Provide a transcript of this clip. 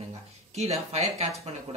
கீழே fire catch பண்ணக்கூடாது.